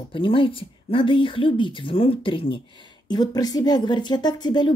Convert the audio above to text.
Понимаете? Надо их любить внутренне. И вот про себя говорить: я так тебя люблю.